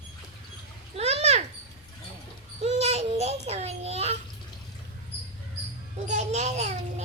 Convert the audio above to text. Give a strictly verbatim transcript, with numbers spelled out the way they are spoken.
மாமா, இங்க. இங்க. இங்க.